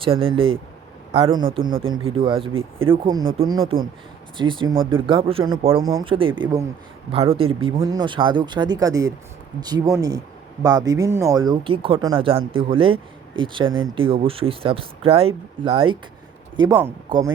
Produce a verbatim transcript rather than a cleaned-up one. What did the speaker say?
চ্যানেলে আরও নতুন নতুন ভিডিও আসবে। এরকম নতুন নতুন শ্রী শ্রীমৎ দুর্গাপ্রসন্ন পরমহংসদেব এবং ভারতের বিভিন্ন সাধক সাধিকাদের জীবনী বা বিভিন্ন অলৌকিক ঘটনা জানতে হলে এই চ্যানেলটি অবশ্যই সাবস্ক্রাইব, লাইক এবং কমেন্ট।